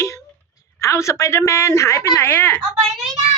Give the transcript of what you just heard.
เอาสไปเดอร์แมนหายไปไหนอะ เอาไปไม่ได้